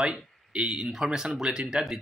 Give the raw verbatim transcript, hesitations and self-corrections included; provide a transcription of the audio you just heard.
এই ইনফরমেশান বুলেটিনটা।